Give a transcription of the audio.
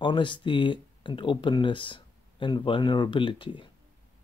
Honesty and openness and vulnerability.